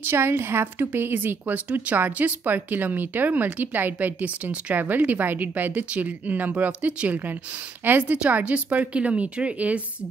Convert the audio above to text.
Child have to pay is equals to charges per kilometer multiplied by distance traveled divided by the number of the children. As the charges per kilometer is